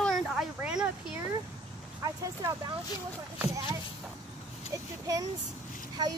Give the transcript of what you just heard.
I learned, I ran up here. I tested out balancing with my dad. It depends how you